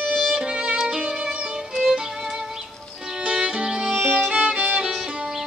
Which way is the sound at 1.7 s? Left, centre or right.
Centre.